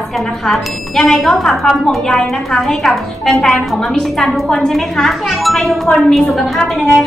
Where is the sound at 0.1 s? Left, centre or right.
Centre.